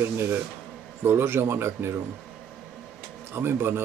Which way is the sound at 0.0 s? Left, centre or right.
Right.